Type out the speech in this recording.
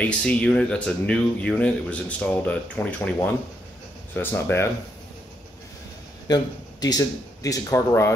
AC unit, that's a new unit. It was installed 2021, so that's not bad. You know, decent car garage.